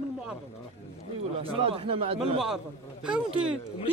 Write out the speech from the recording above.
من المعارضة. احنا ما من المعارضة. ها انت.